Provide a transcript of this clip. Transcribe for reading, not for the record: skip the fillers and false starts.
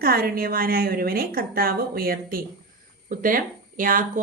കാരുണ്യവാനായ ഒരുവനെ കർത്താവ് ഉയർത്തി. ഉത്തരം.